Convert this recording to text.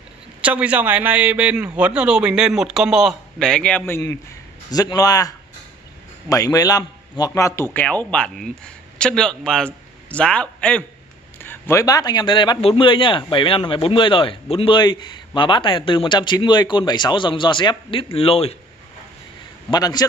Trong video ngày nay bên Huấn Audio mình lên một combo để anh em mình dựng loa 75 hoặc loa tủ kéo bản chất lượng và giá êm. Với bát anh em thấy đây, bát 40 nhá, 75 là phải 40 rồi, 40 và bát này từ 190 côn 76 dòng RCF đít lồi. Mặt đằng trước.